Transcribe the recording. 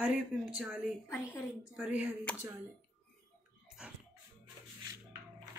పరిహరించాలి.